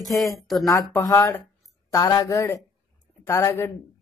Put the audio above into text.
है? तो नाग पहाड़, तारागढ़।